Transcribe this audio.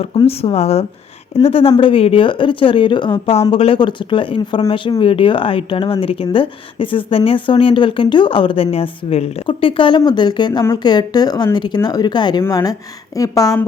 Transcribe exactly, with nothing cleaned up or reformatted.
എല്ലാവർക്കും സ്വാഗതം. ഇന്നത്തെ നമ്മുടെ വീഡിയോ ഒരു ചെറിയൊരു പാമ്പുകളെ കുറിച്ചിട്ടുള്ള ഇൻഫർമേഷൻ വീഡിയോ ആയിട്ടാണ് വന്നിരിക്കുന്നത്. This is Dhanya Sony and welcome to our Dhanya's World. കുട്ടിക്കാലം മുതൽക്കേ നമ്മൾ കേട്ട് വന്നിരിക്കുന്ന ഒരു കാര്യമാണ് ഈ പാമ്പ്.